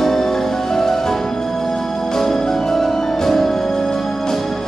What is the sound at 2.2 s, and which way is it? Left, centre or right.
Music, centre.